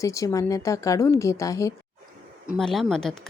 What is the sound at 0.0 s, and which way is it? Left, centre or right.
A woman's voice, centre.